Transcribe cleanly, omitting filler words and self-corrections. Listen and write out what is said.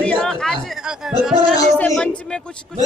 यहाँ आज से मंच में कुछ कुछ।